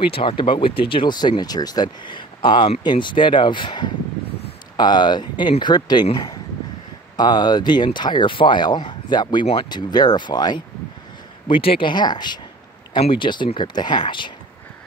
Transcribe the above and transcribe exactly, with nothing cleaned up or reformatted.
We talked about with digital signatures, that um, instead of uh, encrypting uh, the entire file that we want to verify, we take a hash and we just encrypt the hash.